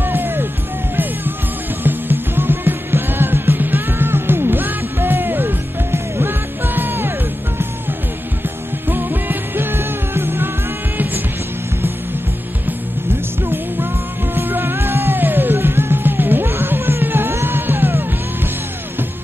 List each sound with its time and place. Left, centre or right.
0.0 s music: right
1.8 s music: right
8.8 s music: right
14.3 s music: right